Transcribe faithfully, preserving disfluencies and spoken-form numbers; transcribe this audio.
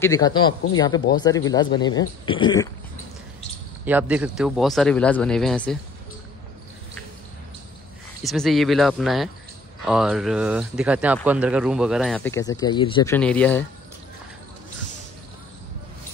दिखाता हूँ आपको, यहाँ पे बहुत सारे विलास बने हुए हैं। ये आप देख सकते हो, बहुत सारे विलास बने हुए हैं ऐसे। इसमें से ये विला अपना है और दिखाते हैं आपको अंदर का रूम वगैरह यहाँ पे कैसा क्या। ये रिसेप्शन एरिया है।